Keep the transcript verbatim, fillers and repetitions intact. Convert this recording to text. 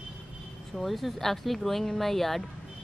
So this is actually growing in my yard.